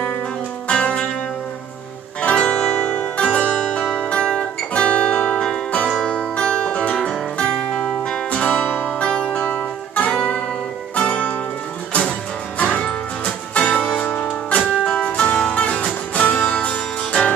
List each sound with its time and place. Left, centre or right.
0.7 s music: left
2.2 s music: left
3.3 s music: centre
4.0 s guitar: centre
5.9 s music: centre
8.6 s music: left
9.0 s music: centre
9.5 s music: left
12.5 s music: left